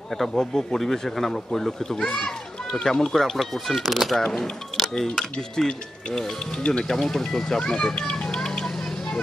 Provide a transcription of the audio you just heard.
একটা ভব্য পরিবেশ এখানে আমরা পরিলক্ষিত করছি। তো কেমন করে আপনারা করছেন পুজোটা এবং এই বৃষ্টির সিজনে কেমন করে চলছে আপনাদের?